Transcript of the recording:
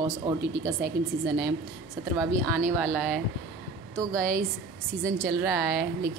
OTT का second season है, 17वां भी आने वाला है। तो गाइस सीज़न चल रहा है, लेकिन।